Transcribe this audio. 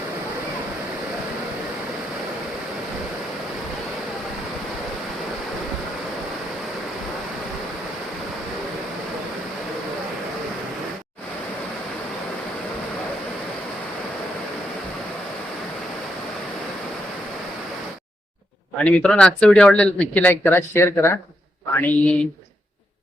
आणि मित्रांनो, आजचा व्हिडिओ आवडलेला नक्की लाईक करा, शेअर करा आणि.